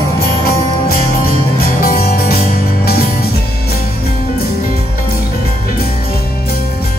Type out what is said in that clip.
(no speech)